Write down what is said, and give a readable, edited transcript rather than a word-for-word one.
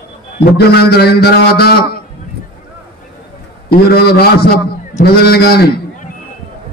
ముఖ్యమంత్రి అయిన తర్వాత ఈరోజు రాష్ట్ర ప్రజల్ని కానీ